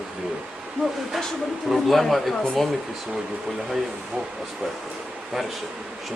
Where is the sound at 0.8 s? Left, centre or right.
Left.